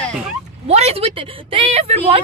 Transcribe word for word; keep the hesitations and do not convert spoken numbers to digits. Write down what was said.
What is with it? They have been watching.